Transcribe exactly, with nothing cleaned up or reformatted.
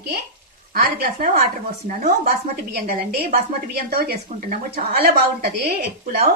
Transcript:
ఆరు గ్లాసుల వాటర్ పోస్తున్నాను. బాస్మతి బియ్యం కదండి, బాస్మతి బియ్యంతో చేసుకుంటున్నాము. చాలా బాగుంటది ఎగ్ పులావ్.